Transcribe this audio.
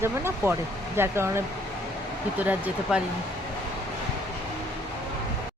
যাবে না পরে, যার কারণে ভিতরে আর যেতে পারিনি।